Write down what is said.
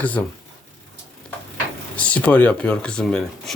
Kızım. Spor yapıyor kızım benim.